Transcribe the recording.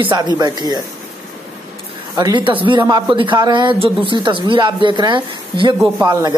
शादी बैठी है। अगली तस्वीर हम आपको दिखा रहे हैं, जो दूसरी तस्वीर आप देख रहे हैं, ये गोपाल नगर।